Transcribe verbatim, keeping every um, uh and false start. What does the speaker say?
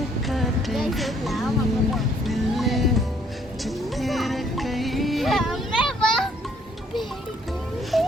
അമ്മേ വാ.